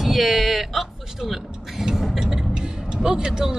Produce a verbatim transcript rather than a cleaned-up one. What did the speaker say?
Puis, euh, oh, faut que je tourne là. Faut que je tourne.